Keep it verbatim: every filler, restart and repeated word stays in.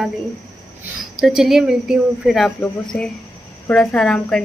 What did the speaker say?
आ गई। तो चलिए मिलती हूँ फिर आप लोगों से थोड़ा सा आराम करने।